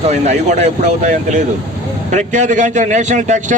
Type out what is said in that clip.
అవి కూడా ఎప్పుడు అవుతాయని తెలియదు. ప్రఖ్యాతిగాంచిన నేషనల్ టెక్స్టైల్.